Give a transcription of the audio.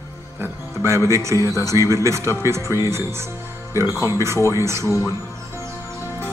That the Bible declares as we will lift up his praises, they will come before his throne.